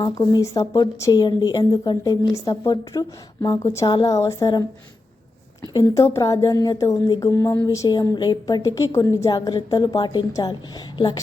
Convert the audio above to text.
మాకు మీ సపోర్ట్ చేయండి, ఎందుకంటే మీ సపోర్టు మాకు చాలా అవసరం, ఎంతో ప్రాధాన్యత ఉంది. గుమ్మం విషయంలో ఎప్పటికీ కొన్ని జాగ్రత్తలు పాటించాలి.